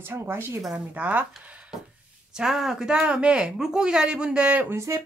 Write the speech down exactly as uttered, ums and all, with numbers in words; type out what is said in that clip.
참고하시기 바랍니다. 자, 그 다음에 물고기 자리분들 운세.